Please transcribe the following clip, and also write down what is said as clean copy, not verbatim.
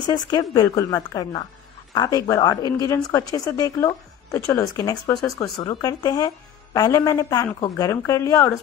इसे स्किप बिल्कुल मत करना। आप एक बार और इंग्रेडिएंट्स को अच्छे से देख लो। तो चलो इसके नेक्स्ट प्रोसेस को शुरू करते हैं। पहले मैंने पैन को गर्म कर लिया और उस